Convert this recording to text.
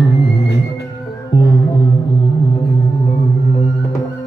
(no speech)